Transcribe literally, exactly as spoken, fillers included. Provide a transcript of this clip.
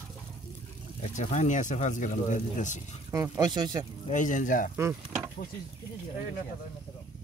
আচ্ছা, পানি আছে পাঁচ গ্রাম দিয়ে দিতেছি। হুম, হইছে হইছে। এই যে যা। হুম।